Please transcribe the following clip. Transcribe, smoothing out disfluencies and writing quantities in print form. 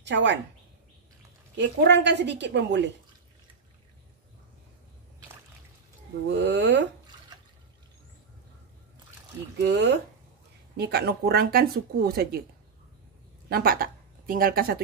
Cawan. Okey, kurangkan sedikit pun boleh. 2, 3. Ni Kak Noh kurangkan suku saja. Nampak tak? Tinggalkan satu.